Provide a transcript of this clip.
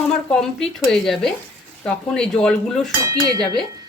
আমার কমপ্লিট হয়ে যাবে তখন এই জলগুলো শুকিয়ে যাবে।